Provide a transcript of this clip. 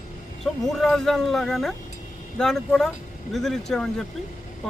So మూడు రాజధానుల లాగానే దానికి కూడా నిధులు ఇచ్చామని చెప్పి.